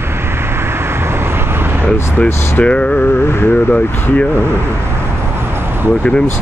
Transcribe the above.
As they stare here at IKEA. Look at him.